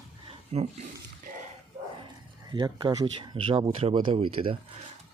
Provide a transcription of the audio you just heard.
Ну, як кажуть, жабу треба давити, да?